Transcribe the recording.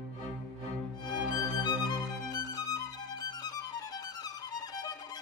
(no speech)